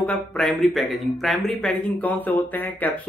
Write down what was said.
होगा primary packaging. Primary packaging कौन से होते हैं?